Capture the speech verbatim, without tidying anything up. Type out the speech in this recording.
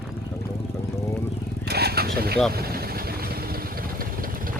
ฝั่งโน้นฝั่งโน้น ชมอีกรอบ